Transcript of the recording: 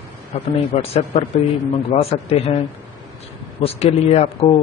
अपने व्हाट्सएप पर भी मंगवा सकते हैं। उसके लिए आपको